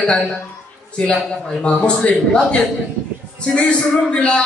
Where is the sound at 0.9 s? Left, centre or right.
Centre.